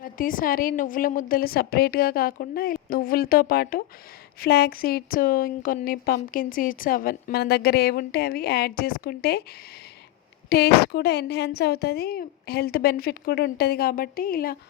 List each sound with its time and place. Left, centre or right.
0.0 s speech: left
10.5 s speech: left